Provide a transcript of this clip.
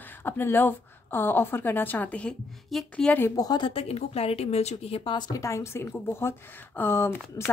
अपना love offer करना चाहते हैं। ये क्लियर है, बहुत हद तक इनको क्लैरिटी मिल चुकी है। पास्ट के टाइम से इनको बहुत।